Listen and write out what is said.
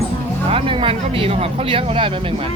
ร้านแมงมันก็มีนะครับเขาเลี้ยงเอาได้ไหมแมงมัน?